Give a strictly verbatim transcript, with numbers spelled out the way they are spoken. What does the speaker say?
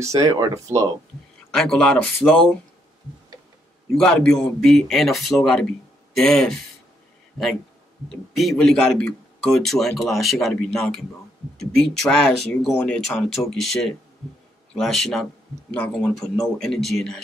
Say or the flow? I ain't gonna lie, the flow, you gotta be on beat, and the flow gotta be deaf. Like, the beat really gotta be good too. I ain't gonna lie, shit gotta be knocking, bro. The beat trash, and you going there trying to talk your shit. Like, shit not, not gonna wanna put no energy in that.